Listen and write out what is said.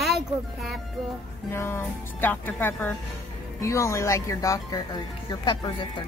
Pepper. No, it's Dr. Pepper. You only like your Dr. or your peppers if they're